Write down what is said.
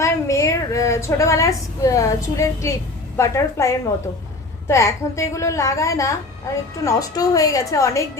আমার মেয়ের ছোটবেলার চুলের ক্লিপ বাটারফ্লাইয়ের মতো, তো এখন তো এগুলো লাগায় না, আর একটু নষ্টও হয়ে গেছে অনেক।